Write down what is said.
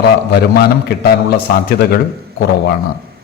വരുമാനം കിട്ടാനുള്ള സാധ്യതകൾ കുറവാണ്.